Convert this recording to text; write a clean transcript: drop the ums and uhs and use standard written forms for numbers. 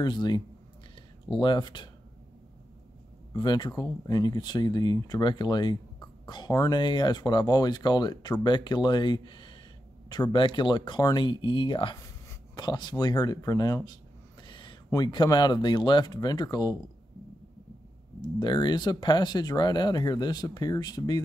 Here's the left ventricle, and you can see the trabeculae carneae. That's what I've always called it, trabecula carneae. I've possibly heard it pronounced. When we come out of the left ventricle, there is a passage right out of here. This appears to be